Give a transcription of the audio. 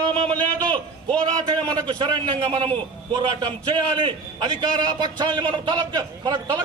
లేదు. పోరాటమే మనకు శరణ్యంగా మనము పోరాటం చేయాలి. అధికార పక్షాన్ని మనం మనకు తల.